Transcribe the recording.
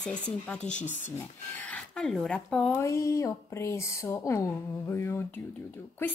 Simpaticissime. Allora, poi ho preso, oh, oddio, oddio, oddio.